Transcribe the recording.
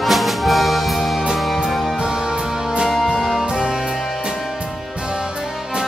(no speech)